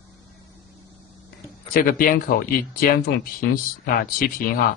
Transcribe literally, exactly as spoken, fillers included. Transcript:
这个边口一间缝平啊齐平哈。